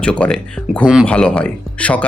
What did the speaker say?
করে, ঘুম ভালো হয়। সকাল।